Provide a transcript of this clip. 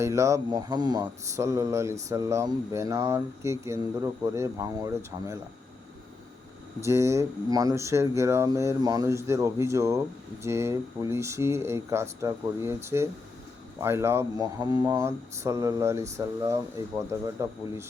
I love Mohammad সাল্লাল্লাহু আলাইহি সাল্লাম ব্যানারকে কেন্দ্র করে ভাঙড়ে ঝামেলা। যে মানুষের গ্রামের মানুষদের অভিযোগ যে পুলিশই এই কাজটা করিয়েছে। I love Mohammad সাল্লাল্লাহু আলাইহি সাল্লাম এই পতাকাটা পুলিশ।